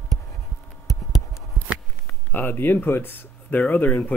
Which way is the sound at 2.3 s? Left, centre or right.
Left.